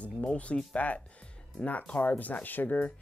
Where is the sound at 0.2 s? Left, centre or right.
Left.